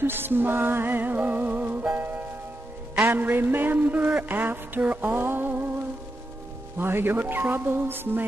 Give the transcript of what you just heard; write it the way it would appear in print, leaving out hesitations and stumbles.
To smile and remember after all, while your troubles may.